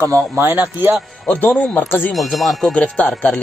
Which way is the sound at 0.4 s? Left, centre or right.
Right.